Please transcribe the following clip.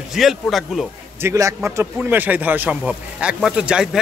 Real প্রোডাক্টগুলো, যেগুলো একমাত্র পূর্ণিমা শাড়ি ধারা সম্ভব, একমাত্র জাহিদ ভাই।